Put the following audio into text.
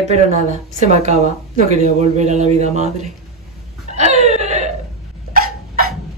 Pero nada, se me acaba. No quería volver a la vida madre.